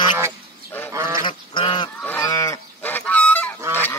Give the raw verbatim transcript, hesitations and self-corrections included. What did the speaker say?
(no speech)